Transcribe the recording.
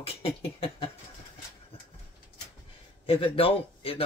Okay. If it don't, it don't.